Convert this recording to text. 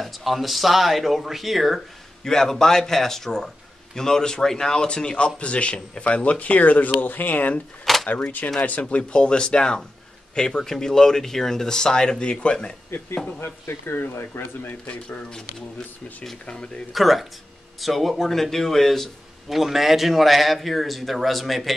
On the side over here, you have a bypass drawer. You'll notice right now it's in the up position. If I look here, there's a little hand. I reach in, I simply pull this down. Paper can be loaded here into the side of the equipment. If people have thicker, like resume paper, will this machine accommodate it? Correct. So what we're going to do is we'll imagine what I have here is either resume paper.